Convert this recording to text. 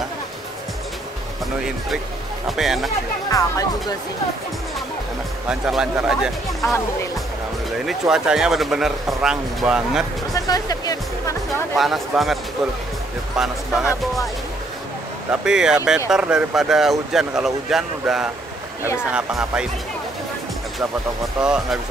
Penuh intrik, tapi enak sih. Ah, enggak juga sih. Enak, lancar-lancar aja. Alhamdulillah. Alhamdulillah. Ini cuacanya bener-bener terang banget. Pesan kalau setiap kita kesini panas banget ya. Panas banget, betul. Ya, panas banget. Tapi ya better daripada hujan. Kalau hujan udah nggak bisa ngapa-ngapain, nggak bisa foto-foto, nggak bisa.